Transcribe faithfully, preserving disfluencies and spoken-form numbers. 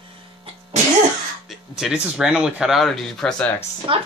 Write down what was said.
Did it just randomly cut out, or did you press X? I